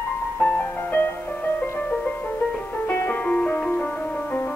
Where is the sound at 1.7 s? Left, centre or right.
Centre.